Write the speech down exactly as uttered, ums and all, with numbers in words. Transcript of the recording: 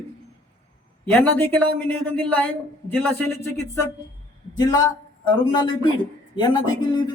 यांना देखील आम्ही निवेदन दिलं आहे. जिल्हा शल्य चिकित्सक, जिल्हा रुग्णालय बीड यांना देखील निवेदन.